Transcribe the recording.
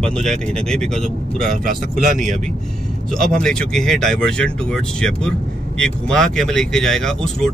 बंद हो जाएगा कहीं ना कहीं, because अब पूरा रास्ता खुला नहीं है अभी। तो अब हम ले चुके हैं डाइवर्जन टुवर्ड्स जयपुर। ये घुमा के हमें लेके जाएगा उस रोड।